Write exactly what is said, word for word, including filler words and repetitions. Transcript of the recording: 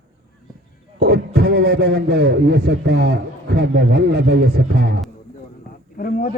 ಉತ್ತಮವಾದ ಒಂದು ಎಸೆತ, ಕ್ರಮವಲ್ಲದ ಎಸೆತ.